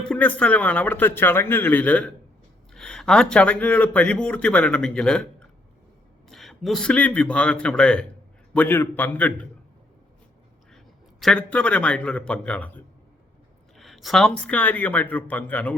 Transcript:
പുണ്യസ്ഥലമാണ്. അവിടുത്തെ ചടങ്ങുകളിൽ ആ ചടങ്ങുകൾ പരിപൂർത്തി വരണമെങ്കിൽ മുസ്ലിം വിഭാഗത്തിനവിടെ വലിയൊരു പങ്കുണ്ട്. ചരിത്രപരമായിട്ടുള്ളൊരു പങ്കാണത്, സാംസ്കാരികമായിട്ടൊരു പങ്കാണ്.